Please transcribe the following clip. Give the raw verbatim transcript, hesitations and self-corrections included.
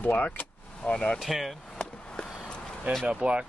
Black on uh, tan and uh, black.